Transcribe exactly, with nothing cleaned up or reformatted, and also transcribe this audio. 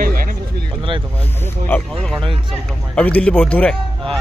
पंद्रह ही तो भाई। अभी दिल्ली बहुत दूर है।